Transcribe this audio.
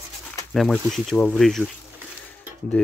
Mi-am mai pus și ceva vrejuri de